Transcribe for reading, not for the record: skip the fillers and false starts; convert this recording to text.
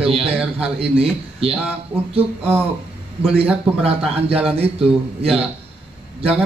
PUPR hal ini untuk melihat pemerataan jalan itu ya. Jangan.